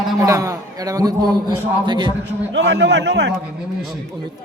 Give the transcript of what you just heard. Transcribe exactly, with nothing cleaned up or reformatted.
এডামা এডামা কিন্তু থেকে নেমে এসে। অমিত।